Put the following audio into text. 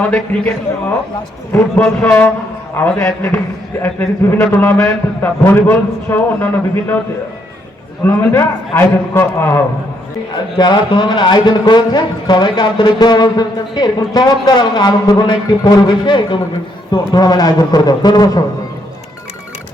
আমাদের ক্রিকেট সহ, ফুটবল সহ, আমাদের অ্যাথলেটিক্স বিভিন্ন টুর্নামেন্ট, ভলিবল সহ অন্যান্য বিভিন্ন টুর্নামেন্টের আয়োজন যারা টুর্নামেন্ট আয়োজন করেছে সবাইকে আন্তরিক ধন্যবাদ জানাচ্ছি। এরকম চমৎকার এবং আনন্দপূর্ণ একটি পরিবেশে এরকম টুর্নামেন্ট আয়োজন করে দেওয়া। ধন্যবাদ সবাইকে।